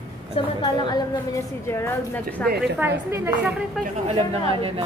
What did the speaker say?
Samantalang alam naman niya si Gerald nag-sacrifice. Hindi, nag-sacrifice si Tsaka alam na nga niya na.